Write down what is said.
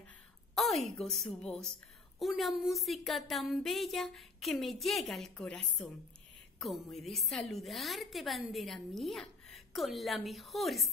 Oigo su voz, una música tan bella que me llega al corazón. ¿Cómo he de saludarte, bandera mía? Con la mejor.